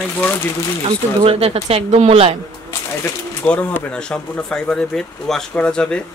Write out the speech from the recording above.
অনেক বড়, দীর্ঘদিন ইউজ করা আমি তো ধরে যাবে। দেখাচ্ছি, একদম মোলায়েম। এটা গরম হবে না, সম্পূর্ণ ফাইবারের বেড, ওয়াশ করা যাবে।